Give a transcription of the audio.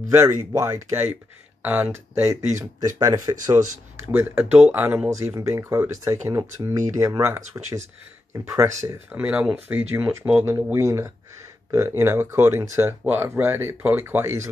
Very wide gape, and this benefits us, with adult animals even being quoted as taking up to medium rats, which is impressive. I mean, I won't feed you much more than a weaner, but you know, according to what I've read, it probably quite easily